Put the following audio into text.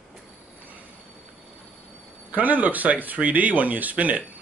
Kind of looks like 3D when you spin it.